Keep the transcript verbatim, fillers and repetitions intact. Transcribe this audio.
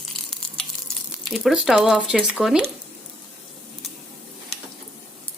ఇప్పుడు stove off చేసుకొని.